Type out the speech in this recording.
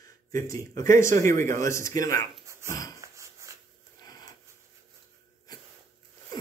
50. Okay, so here we go. Let's just get them out.